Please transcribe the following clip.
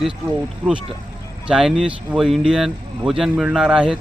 व उत्कृष्ट चायनीज व इंडियन भोजन मिळणार आहेत.